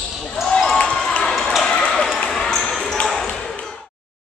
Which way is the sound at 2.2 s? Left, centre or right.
Centre.